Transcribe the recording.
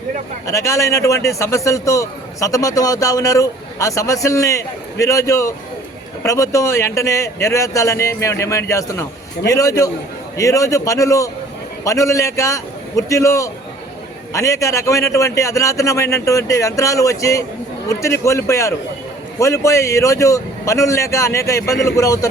రకాలైనటువంటి సమస్యలతో సతమతం అవుతా ఉన్నారు. ఆ సమస్యల్ని ఈరోజు ప్రభుత్వం వెంటనే నెరవేర్చాలని మేము డిమాండ్ చేస్తున్నాం. ఈరోజు పనులు లేక వృత్తిలో అనేక రకమైనటువంటి అధునాతనమైనటువంటి యంత్రాలు వచ్చి వృత్తిని కోల్పోయారు. కోల్పోయి ఈరోజు పనులు లేక అనేక ఇబ్బందులు గురవుతున్నారు.